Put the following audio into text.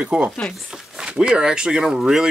Cool. Thanks. We are actually going to really,